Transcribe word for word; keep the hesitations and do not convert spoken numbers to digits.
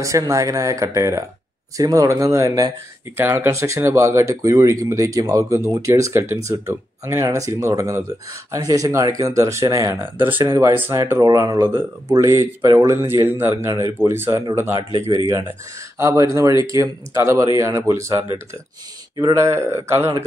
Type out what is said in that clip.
ദർശൻ നായകനായ കട്ടേര സിനിമ തുടങ്ങുന്നത് തന്നെ ഈ കനാൽ കൺസ്ട്രക്ഷന്റെ ഭാഗമായിട്ട് കുഴി ഒഴിക്കുമ്പോഴത്തേക്കും അവർക്ക് നൂറ്റിയേഴ് സ്കെൽറ്റൻസ് കിട്ടും. അങ്ങനെയാണ് സിനിമ തുടങ്ങുന്നത്. അതിനുശേഷം കാണിക്കുന്നത് ദർശനയാണ്. ദർശന ഒരു വയസ്സനായിട്ട് റോളാണുള്ളത്. പുള്ളി പരോളിൽ നിന്ന് ജയിലിൽ നിന്ന് ഇറങ്ങുകയാണ്. ഒരു പോലീസുകാരന്റെ കൂടെ നാട്ടിലേക്ക് വരികയാണ്. ആ വരുന്ന വഴിക്ക് കഥ പറയുകയാണ് പോലീസുകാരന്റെ അടുത്ത്. ഇവരുടെ കഥ നടക്കുന്നത്.